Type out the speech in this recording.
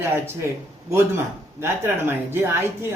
છે ગોધમાં ગાત્રાળમાં, જે અહીંથી.